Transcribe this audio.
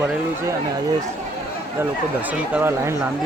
ભરેલું છે અને આજે બધા લોકો દર્શન કરવા લાઈન લાંબી.